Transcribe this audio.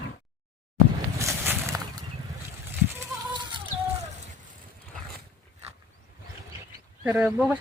तर बघू.